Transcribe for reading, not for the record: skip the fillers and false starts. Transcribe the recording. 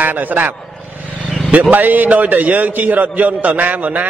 នឲ្យស្ដាប់។ វាបីដូចតែយើងជិះរថយន្តទៅណាមកណា។